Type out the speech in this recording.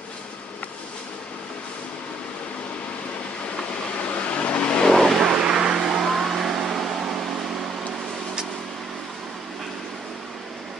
(no speech)